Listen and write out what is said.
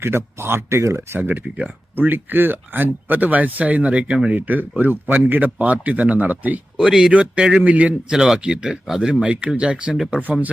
പാർട്ടികൾ സംഘടിപ്പിക്കുക. പുള്ളിക്ക് 50 വയസ്സായി എന്നറിയിക്കാൻ വേണ്ടിയിട്ട് ഒരു വൻകിട പാർട്ടി തന്നെ നടത്തി ഒരു 27 മില്യൺ ചെലവാക്കിയിട്ട് അതിൽ മൈക്കിൾ ജാക്സന്റെ പെർഫോമൻസ്.